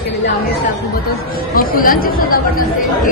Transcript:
केलेले आहे. त्यासोबतच फुलांची सजावट असेल.